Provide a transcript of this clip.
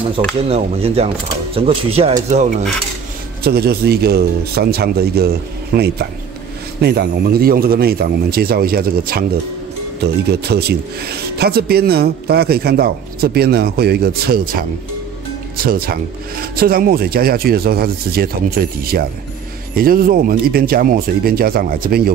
我们首先呢，我们先这样子好了，整个取下来之后呢，这个就是一个三仓的一个内胆。内胆，我们利用这个内胆，我们介绍一下这个仓的一个特性。它这边呢，大家可以看到，这边呢会有一个侧仓，侧仓墨水加下去的时候，它是直接通最底下的。也就是说，我们一边加墨水，一边加上来，这边有。